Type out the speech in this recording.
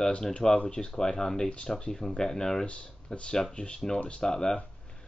2012, which is quite handy. It stops you from getting errors. I've just noticed that there.